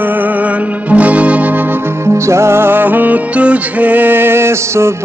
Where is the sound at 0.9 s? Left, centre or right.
Right.